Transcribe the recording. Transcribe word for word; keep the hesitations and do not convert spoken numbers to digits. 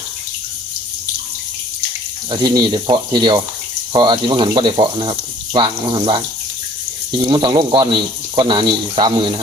อาทิตย์นี้ได้เพาะทีเดียวพออาทิตย์บางหันบ่ได้เพาะนะครับว่างบางหันว่าง จริงๆมันต้องลงก้อนนี้ก้อนหนานี้อีกสามมือนะครับ